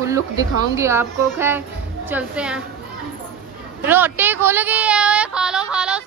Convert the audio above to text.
Look दिखाऊंगी आपको। खैर चलते हैं। रोटी खुल गई है, खा लो खा लो।